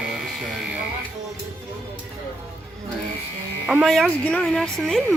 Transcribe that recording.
Doğru söylüyor. Evet. Ama yaz günü oynarsın değil mi?